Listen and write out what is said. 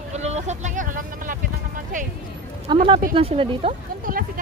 Lulusot lang yun. Alam na malapit lang naman siya eh. Ah, malapit lang sila dito? Punto lang si.